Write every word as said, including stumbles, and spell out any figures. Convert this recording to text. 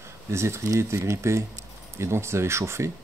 Les étriers étaient grippés et donc ils avaient chauffé.